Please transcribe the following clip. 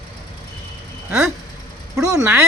ఇప్పుడు.